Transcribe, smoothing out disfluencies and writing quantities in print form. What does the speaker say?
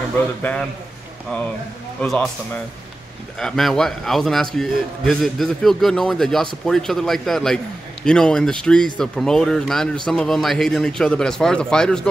Brother Bam. It was awesome, man. Man, what I was gonna ask you, does it feel good knowing that y'all support each other like that? Like, you know, in the streets, the promoters, managers, some of them might hate on each other, but as far as the fighters go,